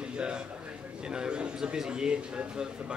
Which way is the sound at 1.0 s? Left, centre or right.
Right.